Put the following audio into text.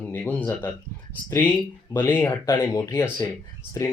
निघून जातात. स्त्री भलेही हट्टाने मोठी असेल, स्त्री.